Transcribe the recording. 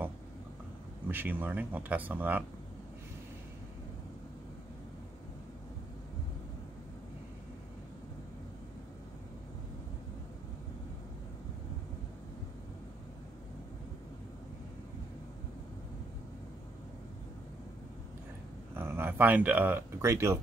Machine learning. We'll test some of that. I don't know. I find a great deal of